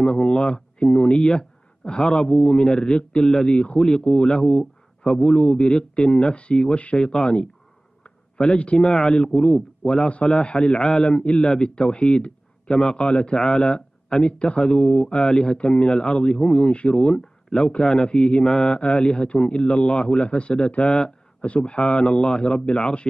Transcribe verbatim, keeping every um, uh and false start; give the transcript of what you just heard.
الله في النونية: هربوا من الرق الذي خلقوا له فبلوا برق النفس والشيطان. فلا اجتماع للقلوب ولا صلاح للعالم إلا بالتوحيد، كما قال تعالى: أم اتخذوا آلهة من الأرض هم ينشرون، لو كان فيهما آلهة إلا الله لفسدتا، فسبحان الله رب العرش.